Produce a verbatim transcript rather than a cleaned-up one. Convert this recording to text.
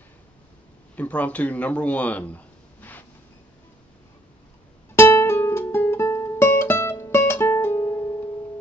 Impromptu number one.